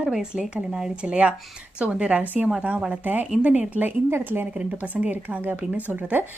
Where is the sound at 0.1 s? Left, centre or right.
Centre; by 3.2 s right.